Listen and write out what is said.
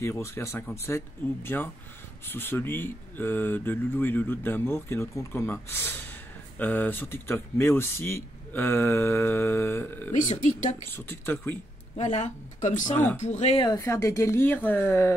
Roseclair 57 ou bien sous celui de Loulou et Louloute d'amour qui est notre compte commun sur TikTok. Mais aussi Oui, sur TikTok. Sur TikTok, oui. Voilà. Comme ça, on pourrait faire des délires.